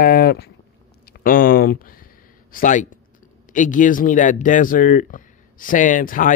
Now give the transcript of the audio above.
It's like it gives me that desert sand type.